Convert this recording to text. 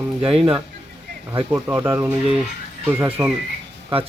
জানি না, high court order অনুযায়ী প্রশাসন কাজ।